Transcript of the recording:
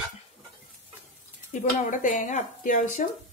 ഇപ്പോൾ നമ്മുടെ തേങ്ങ അത്യാവശ്യം